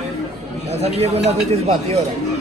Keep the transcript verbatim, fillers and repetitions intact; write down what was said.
ऐसा ये बंदा फिर जज्बाती हो रहा है।